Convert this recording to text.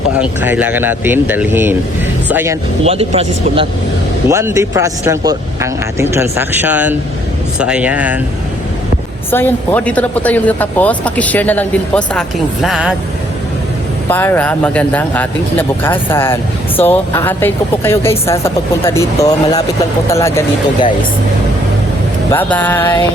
Po ang kailangan natin dalhin. So ayan, one day process lang po ang ating transaction. So ayan. So ayan po, dito na po tayo natapos. Pakishare na lang din po sa aking vlog para magandang ating kinabukasan. So, aantayin ko po kayo guys ha, sa pagpunta dito. Malapit lang po talaga dito guys. Bye-bye!